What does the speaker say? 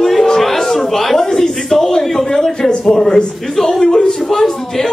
Jazz survived. What is he stolen from the other Transformers? He's the only one who survives the damn.